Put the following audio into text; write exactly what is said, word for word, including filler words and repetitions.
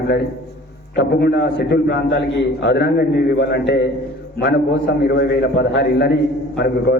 మాట్లాడి తప్పకుండా షెడ్యూల్ ప్రాంతాలకి అదనంగా నీళ్ళు ఇవ్వాలంటే మన కోసం ఇరవై వేల పదహారు ఇళ్ళని మనకు.